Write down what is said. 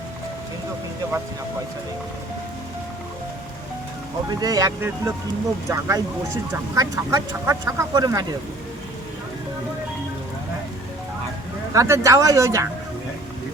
কিন্তু কিনতে পারছি না, পয়সা নেই। কবে যে 1-1.5 কিলো কিনবো, জায়গায় বসে চাকা ছাকা ছাকা ছাকা করে মারিয়ে দেবো, তাতে যাওয়াই হয়ে যাক।